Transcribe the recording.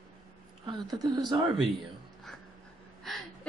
I thought this was our video.